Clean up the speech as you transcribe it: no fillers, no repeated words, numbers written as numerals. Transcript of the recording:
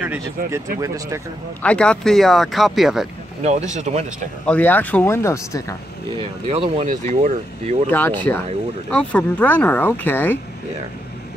Did you get the window sticker? I got the copy of it. No, this is the window sticker. Oh, the actual window sticker. Yeah, the other one is the order. The order Gotcha. Form I ordered it. Oh, from Brenner, okay. Yeah.